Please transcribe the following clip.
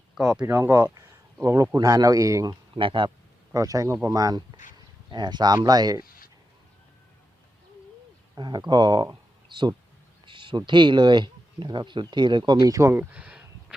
ก็พี่น้องก็ ลองลบคูณหารเอาเองนะครับ ก็ใช้งบประมาณ3 ไร่ ก็ สุดที่เลยนะครับ สุดที่เลยก็มีช่วง